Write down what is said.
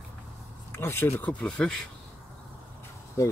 I've seen a couple of fish.